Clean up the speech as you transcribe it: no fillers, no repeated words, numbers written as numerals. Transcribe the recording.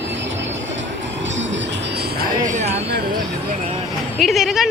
ఇటు తిరగండి.